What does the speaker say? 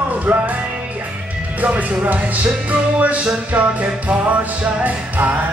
ไร ก็ไม่เท่าไรฉันรู้ว่าฉันก็แค่พอใช้